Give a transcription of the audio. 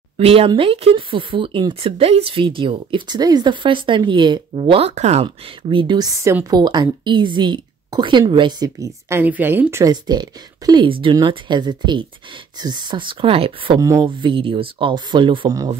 We are making fufu in today's video. If today is the first time here, welcome. We do simple and easy cooking recipes, and if you are interested, please do not hesitate to subscribe for more videos or follow for more.